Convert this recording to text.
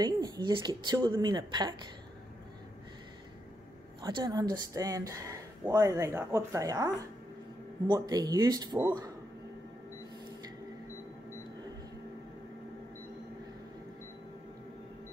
You just get two of them in a pack. I don't understand why they are what they are, what they're used for.